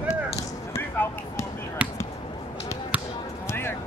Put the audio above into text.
At least outperform me right now.